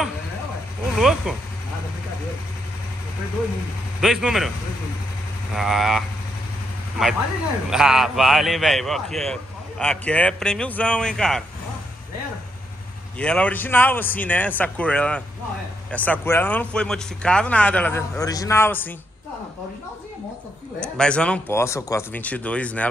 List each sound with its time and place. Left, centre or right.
0.9 s a sound: centre
4.0 s a man's voice: centre
5.5 s a man's voice: centre
13.2 s a man's voice: centre
20.8 s a man's voice: centre